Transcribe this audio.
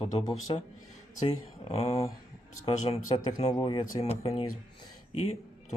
Подобався цей, скажімо, ця технологія, цей механізм. І